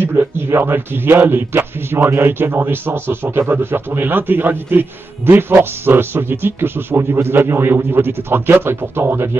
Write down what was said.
Hivernale qu'il y a, les perfusions américaines en essence sont capables de faire tourner l'intégralité des forces soviétiques, que ce soit au niveau des avions et au niveau des T-34, et pourtant on a bien